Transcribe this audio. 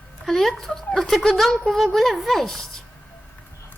Ale jak tu do tego domku w ogóle wejść?